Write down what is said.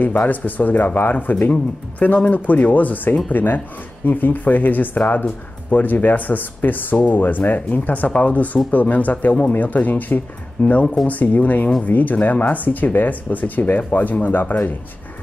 Várias pessoas gravaram, foi bem um fenômeno curioso sempre, né? Enfim, que foi registrado por diversas pessoas, né? Em Caçapava do Sul, pelo menos até o momento, a gente não conseguiu nenhum vídeo, né? Mas se tiver, se você tiver, pode mandar pra gente.